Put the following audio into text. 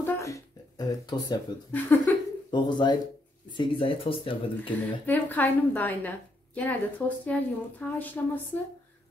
Da Evet, tost yapıyordum. 9 ay 8 ay tost yapıyordum kendime. Benim kaynım da aynı. Genelde tost yer, yumurta haşlaması.